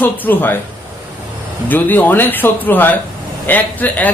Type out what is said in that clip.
শত্রু হয়, যদি অনেক শত্রু হয়, এক